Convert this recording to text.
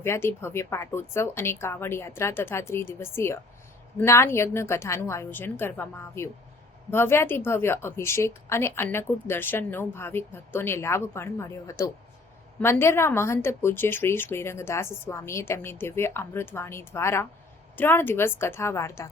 ભવ્યાતિ ભવ્ય પાટોત્સવ અને કાવડ યાત્રા તથા ત્રિદિવસીય જ્ઞાન યજ્ઞ કથાનું આયોજન કરવામાં આવ્યું. ભવ્યાતિ ભવ્ય અભિષેક અને અન્નકૂટ દર્શનનો ભાવિક ભક્તોને લાભ પણ મળ્યો હતો. મંદિરના મહંત પૂજ્ય શ્રી શ્રીરંગદાસ સ્વામીએ તેમની દિવ્ય અમૃતવાણી દ્વારા 3 દિવસ કથા વાર્તા.